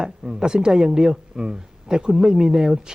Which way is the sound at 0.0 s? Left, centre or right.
Right.